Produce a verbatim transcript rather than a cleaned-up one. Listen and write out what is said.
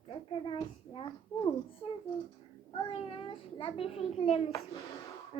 Arkadaşlar, şimdi oyunumuzla bir fikrimiz var.